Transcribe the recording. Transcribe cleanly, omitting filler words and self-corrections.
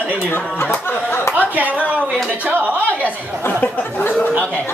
They knew. Okay, where are we in the show? Oh, yes. Okay.